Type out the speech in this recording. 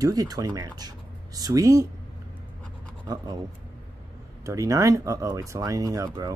Do get 20 match. Sweet. Uh-oh. 39? Uh-oh, it's lining up, bro.